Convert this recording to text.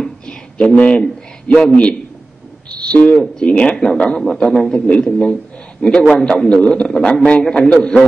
Cho nên do nghiệp xưa thiện ác nào đó mà ta mang thân nữ thân nam. Những cái quan trọng nữa là đã mang cái thân đó rồi.